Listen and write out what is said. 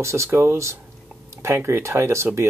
Goes, pancreatitis will be